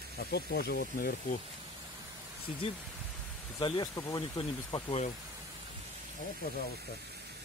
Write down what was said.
А тот тоже вот наверху сидит, залез, чтобы его никто не беспокоил. А вот, пожалуйста.